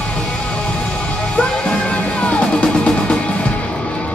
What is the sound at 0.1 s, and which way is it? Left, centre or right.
Music, centre.